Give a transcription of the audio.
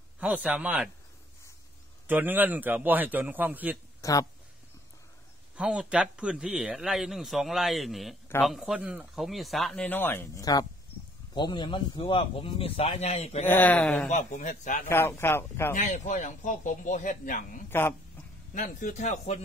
เฮาสามารถจนเงินก็บ่ให้จนความคิด ครับ เฮาจัดพื้นที่ไร่หนึ่ง 2 ไร่นี่ ครับ บางคนเขามีสระน้อยๆ นี่ ครับ ผมเนี่ยมันถือว่าผมมีสระใหญ่ไปแล้ว ผมว่าผมเฮ็ดสระน้อย ครับ ครับ ครับ ใหญ่เพราะหยัง เพราะผมบ่เฮ็ดหยัง ครับ นั่นคือถ้าคน